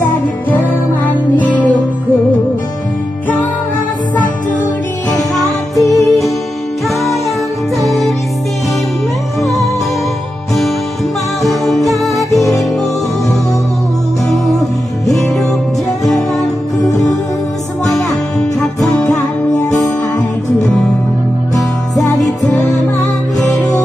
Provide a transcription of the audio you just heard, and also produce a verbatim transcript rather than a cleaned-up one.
Jadi teman hidupku. Kaulah satu di hati, kau yang teristimewa. Maukah dirimu hidup denganku? Semuanya katakan yes I do. Jadi teman hidup.